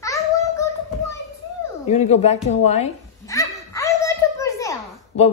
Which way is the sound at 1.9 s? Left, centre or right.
Centre.